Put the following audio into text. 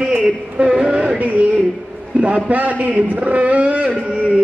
जोडी, म पनि जोडी।